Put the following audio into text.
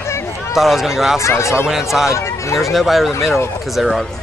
Thought I was going to go outside, so I went inside, and there was nobody over the middle because they were